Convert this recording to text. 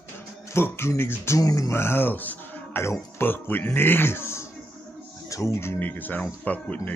Fuck you niggas doing in my house. I don't fuck with niggas. I told you niggas I don't fuck with niggas.